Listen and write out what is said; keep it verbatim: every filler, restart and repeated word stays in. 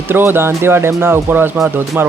મિત્રો, દાંતીવાડા ડેમના ઉપરવાસમાં ધોધમાર.